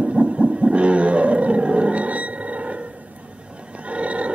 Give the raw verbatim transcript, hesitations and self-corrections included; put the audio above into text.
(no speech)